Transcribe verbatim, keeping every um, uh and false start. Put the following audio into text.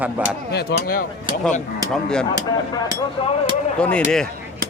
พันบาท แม่ท้องแล้วสอง ท้อง เดือน สองเดือน ตัวนี้ดิ